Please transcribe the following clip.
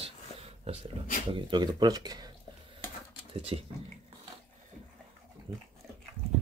알았어, 일로 와. 여기도 뿌려줄게. 됐지? 응?